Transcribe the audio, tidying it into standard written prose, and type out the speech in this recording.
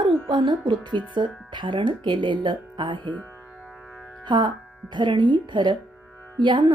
रूपानं पृथ्वीचं धारण केलेलं आहे. हा धरणीधर या.